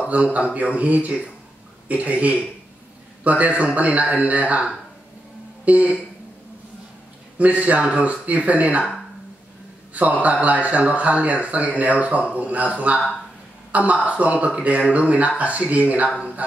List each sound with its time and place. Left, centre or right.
0.0 s speech: right
5.7 s speech: right
7.3 s speech: right
10.2 s speech: right